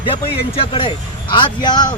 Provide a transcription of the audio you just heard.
अद्यापही यांच्याकडे आज या.